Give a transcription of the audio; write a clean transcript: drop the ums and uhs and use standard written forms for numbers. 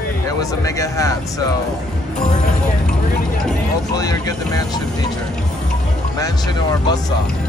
It was a mega hat, so hopefully you get the mansion feature. Mansion or buzzsaw.